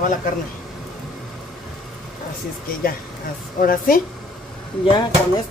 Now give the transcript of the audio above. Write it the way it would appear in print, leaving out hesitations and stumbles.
Va la carne. Así es que ya, ahora sí, ya con esto.